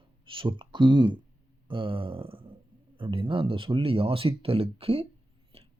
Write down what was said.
சொற்கு அப்படின்னா அந்த சொல்லி யாசித்தலுக்கு.